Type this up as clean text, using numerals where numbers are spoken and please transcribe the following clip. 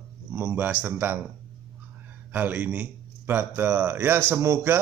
membahas tentang hal ini. But ya semoga.